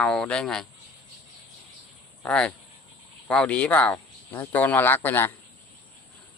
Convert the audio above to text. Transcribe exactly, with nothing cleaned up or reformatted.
เอาได้ไง เฮ้ย เฝ้าดีเปล่าให้โจรมาลักไปนะ